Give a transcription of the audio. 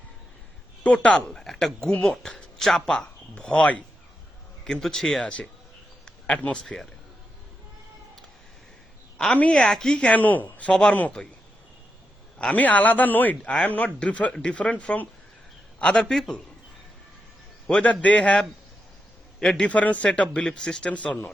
Total একটা গুমট চাপা ভয় কিন্তু ছেয়ে আছে অ্যাটমসফিয়ারে। আমি একই কেন সবার মতোই? আমি আলাদা নই। I am not different from other people, whether they have a different set of belief systems or not.